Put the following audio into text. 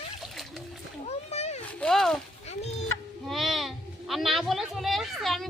ও হ্যাঁ, আর না বলে চলে এসছে আমি।